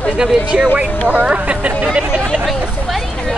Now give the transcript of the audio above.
There's gonna be a chair waiting for her.